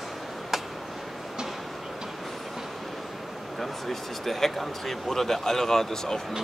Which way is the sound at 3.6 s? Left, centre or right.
Centre.